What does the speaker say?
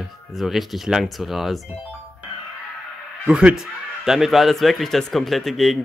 So richtig lang zu rasen. Gut, damit war das wirklich das komplette Gegenteil.